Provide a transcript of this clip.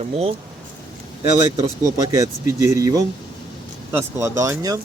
Електросклопакет з підігрівом та складанням.